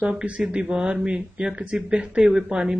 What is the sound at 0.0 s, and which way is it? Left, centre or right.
Speech, right.